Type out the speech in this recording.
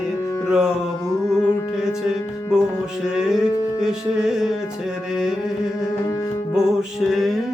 রব উঠেছে, বসে এসেছে রে, বসে।